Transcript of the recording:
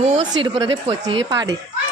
ಓಸಿಡ್ ಪೂರ ದೆಪ್ಪೊಚ್ಚಿ ಪಾಡಿ.